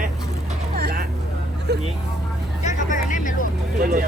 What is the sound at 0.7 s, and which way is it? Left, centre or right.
Vehicle, right.